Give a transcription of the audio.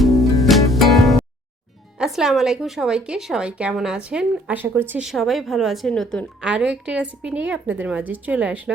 আসসালামু আলাইকুম সবাইকে, সবাই কেমন আছেন? আশা করছি সবাই ভালো আছেন। নতুন আরও একটি রেসিপি নিয়ে আপনাদের মাঝে চলে আসলাম।